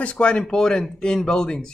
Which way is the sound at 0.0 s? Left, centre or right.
Centre.